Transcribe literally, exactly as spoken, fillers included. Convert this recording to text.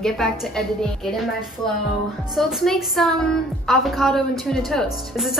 Get back to editing, get in my flow. So let's make some avocado and tuna toast. This is